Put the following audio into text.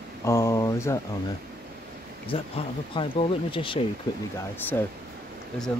Oh, is that? Oh no. Is that part of a piebald? Let me just show you quickly, guys. So there's a